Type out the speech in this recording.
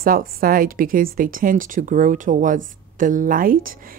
South side because they tend to grow towards the light.